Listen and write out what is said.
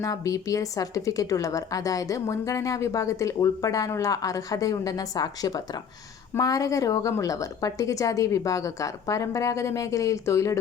BPL certificate ഉള്ളവർ, അതായത് മുൻഗണനാ വിഭാഗത്തിൽ ഉൾപ്പെടാനുള്ള അർഹതയുണ്ടെന്ന സാക്ഷ്യപത്രം, മാരക രോഗമുള്ളവർ, പട്ടികജാതി വിഭാഗക്കാർ, പരമ്പരാഗത മേഖലയിൽ.